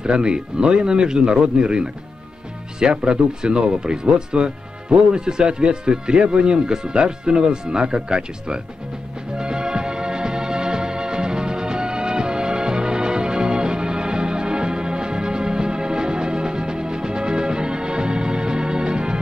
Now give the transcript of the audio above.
Страны, но и на международный рынок. Вся продукция нового производства полностью соответствует требованиям государственного знака качества.